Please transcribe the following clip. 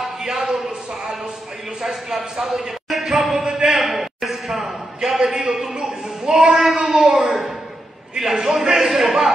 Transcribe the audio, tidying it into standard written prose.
Guiado y los ha esclavizado. The cup of the devil has come. Que ha venido tu luz. And the glory of the Lord Y la gloria de Jehová.